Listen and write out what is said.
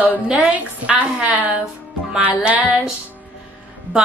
So next I have my lash.